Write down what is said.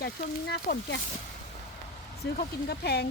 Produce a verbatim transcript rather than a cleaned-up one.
จ้ะช่วงนี้หน้าฝนจ้ะ ซื้อเขากินก็แพง